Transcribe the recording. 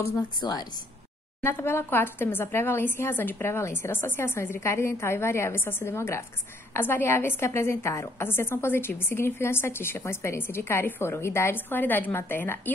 Maxilares. Na tabela 4, temos a prevalência e razão de prevalência da associação entre cárie dental e variáveis sociodemográficas. As variáveis que apresentaram associação positiva e significância estatística com a experiência de cárie foram idade, escolaridade materna e